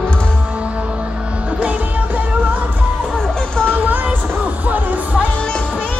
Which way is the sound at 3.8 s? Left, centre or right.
Right.